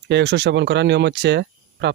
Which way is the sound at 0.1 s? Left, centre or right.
Right.